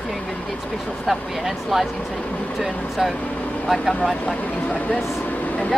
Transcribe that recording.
Steering wheel, you get special stuff where your hand slides in so you can do turn, and so I come right like it is like this. And yeah.